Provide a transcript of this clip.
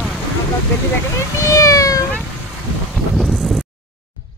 बेली।